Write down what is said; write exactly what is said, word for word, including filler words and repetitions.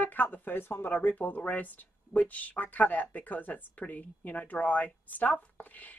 I cut the first one, but I rip all the rest, which I cut out because it's pretty, you know, dry stuff.